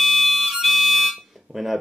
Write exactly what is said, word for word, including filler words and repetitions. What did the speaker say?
When I